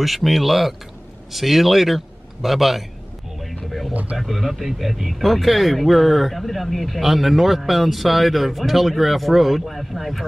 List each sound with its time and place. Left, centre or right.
0.0 s a man's voice: centre
3.3 s a sound: centre
3.9 s speech: right
4.2 s speech: centre
5.2 s speech: centre